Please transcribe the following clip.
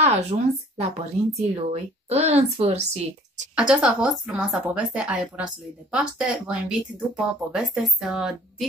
A ajuns la părinții lui în sfârșit. Aceasta a fost frumoasa poveste a iepurașului de Paște. Vă invit după poveste să